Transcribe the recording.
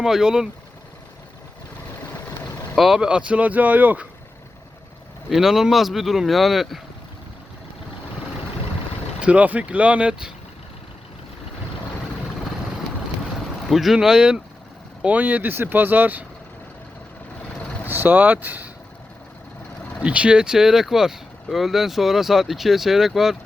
Ama yolun abi açılacağı yok. İnanılmaz bir durum yani. Trafik lanet. Bugün ayın 17'si pazar. Saat 2'ye çeyrek var. Öğleden sonra saat 2'ye çeyrek var.